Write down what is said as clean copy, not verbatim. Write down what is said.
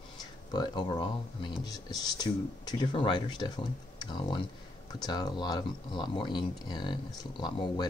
But overall, I mean, it's just two different writers, definitely. One puts out a lot more ink and it's a lot more wetter.